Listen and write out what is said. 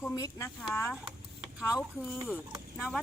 โคมิกนะคะ เขาคือนวั